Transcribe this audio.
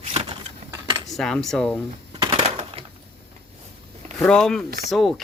32 พร้อมโซ่